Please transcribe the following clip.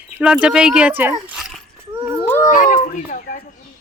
লজ্জা পেয়ে গিয়েছে।